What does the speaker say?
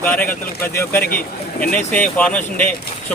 కార్యకర్తలకు ప్రతి ఒక్కరికి NSUI formation day.